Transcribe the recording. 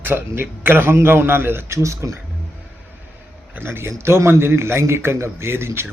నిగ్రహంగా ఉన్నాను లేదా చూసుకున్నాడు. అన్నాడు. ఎంతోమందిని లైంగికంగా వేధించిన.